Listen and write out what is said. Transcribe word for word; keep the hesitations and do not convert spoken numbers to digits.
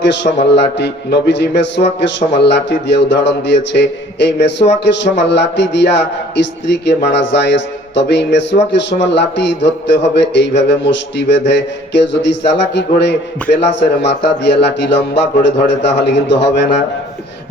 সমান লাঠি, নবীজি মেসোয়াকের সমান লাঠি দিয়ে উদাহরণ দিয়েছে। এই মেসোয়াকের সমান লাঠি দিয়া স্ত্রীকে মারা জায়েজ, তবে এই মেসোয়াকের সমান লাঠি ধরতে হবে এইভাবে মুষ্টি বেঁধে। কেউ যদি চালাকি করে পেলাসের মাথা দিয়ে লাঠি লম্বা করে ধরে তাহলে কিন্তু হবে না।